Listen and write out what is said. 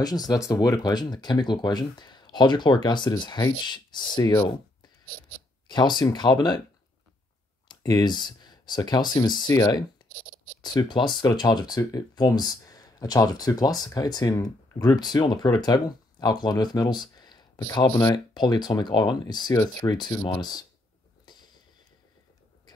So that's the word equation, the chemical equation. Hydrochloric acid is HCl. Calcium carbonate is, so calcium is Ca2 plus, it's got a charge of 2, it forms a charge of 2 plus, okay? It's in group 2 on the periodic table, alkaline earth metals. The carbonate polyatomic ion is CO3 2 minus.